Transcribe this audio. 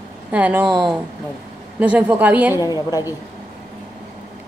Nada, no, Bueno. no se enfoca bien. Mira, mira, por aquí.